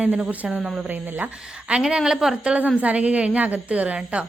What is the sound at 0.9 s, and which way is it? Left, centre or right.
Speech, right.